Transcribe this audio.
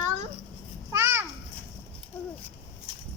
อง สาม